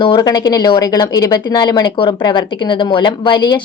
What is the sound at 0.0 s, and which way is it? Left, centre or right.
A woman's voice, centre.